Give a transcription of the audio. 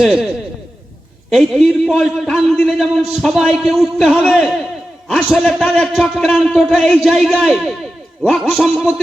এই তিরপল টান দিলে যেমন সবাইকে উঠতে হবে, আসলে তাদের চক্রান্তটা এই জায়গায়। ওয়াকফ সম্পত্তি।